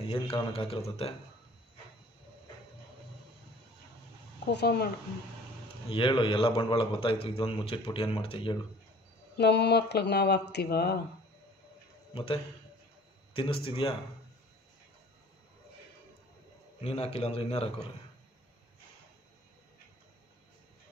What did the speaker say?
ಏನು ಕಾರಣಕ್ಕೆ ಹಾಕಿರೋದತ್ತೆ? ಕೋಪ ಮಾಡ್ಕೊಂಡು. ಹೇಳು, ಎಲ್ಲ ಬಂಡವಾಳ ಗೊತ್ತಾಯಿತು, ಇದೊಂದು ಮುಚ್ಚಿಟ್ಬಿಟ್ಟು ಏನು ಮಾಡ್ತೀಯ ಹೇಳು. ನಮ್ಮ ಮಕ್ಳಿಗೆ ನಾವು ಹಾಕ್ತೀವಾ? ಮತ್ತೆ ತಿನ್ನಿಸ್ತಿದ್ಯಾ? ನೀನು ಹಾಕಿಲ್ಲ ಅಂದರೆ ಇನ್ಯಾರು ಹಾಕೋರೆ?